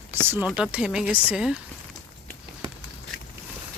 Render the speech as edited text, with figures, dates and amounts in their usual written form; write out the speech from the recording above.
স্নোটা থেমে গেছে।